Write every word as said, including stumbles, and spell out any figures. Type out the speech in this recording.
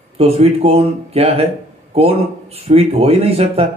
तो sweet corn क्या है? कॉर्न स्वीट हो ही नहीं सकता।